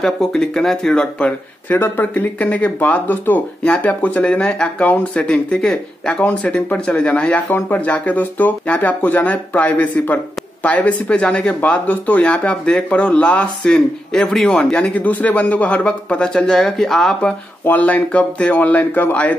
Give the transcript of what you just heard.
आपको क्लिक करना है थ्री डॉट पर। थ्री डॉट पर क्लिक करने के बाद दोस्तों यहाँ पे आपको चले जाना है अकाउंट सेटिंग, ठीक है। अकाउंट सेटिंग पर चले जाना है। अकाउंट पर जाके दोस्तों यहाँ पे आपको जाना है प्राइवेसी पर। प्राइवेसी पे जाने के बाद दोस्तों यहाँ पे आप देख पा रहे हो last seen everyone, यानी कि दूसरे बंदे को हर वक्त पता चल जाएगा कि आप ऑनलाइन कब थे, ऑनलाइन कब आए।